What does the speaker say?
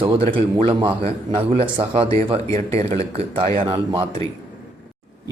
சகோதரர்கள் மூலமாக நகுல சகாதேவ இரட்டையர்களுக்கு தாயானாள் மாத்ரி.